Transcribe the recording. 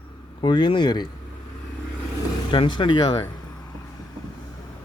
കുഴിന്ന് കയറി. ടെൻഷൻ അടിക്കാതെ.